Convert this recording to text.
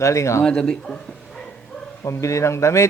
Galing ah. Mga damit ko. Pambili ng damit.